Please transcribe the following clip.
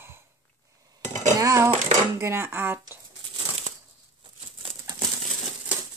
Now I'm gonna add.